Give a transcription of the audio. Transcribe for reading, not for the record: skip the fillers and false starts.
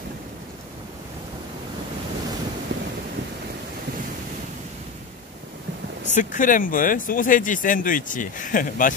스크램블 소세지 샌드위치.